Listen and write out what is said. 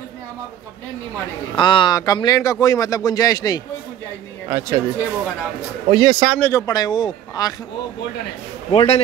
हम आपको कंप्लेंट नहीं मानेंगे। हाँ, कंप्लेंट का कोई मतलब गुंजाइश नहीं, कोई गुंजाइश नहीं है। अच्छा जी। सेब होगा नाम का। और ये सामने जो पड़ा है वो गोल्डन है। गोल्डन।